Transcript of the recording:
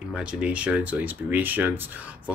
Imaginations or inspirations for